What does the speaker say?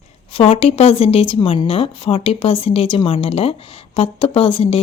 40% മണ്ണ്, 40% മണൽ, 10%